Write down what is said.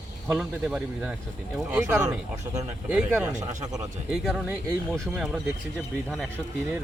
ফলন পেতে পারি ব্রিধান 103। এবং এই কারণে অসাধারণ একটা এই কারণে আশা করা যায়। এই কারণে এই মৌসুমে আমরা দেখছি যে ব্রিধান 103-এর।